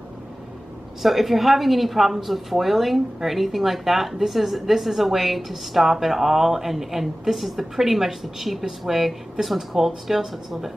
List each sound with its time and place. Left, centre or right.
1.0 s a woman's voice: centre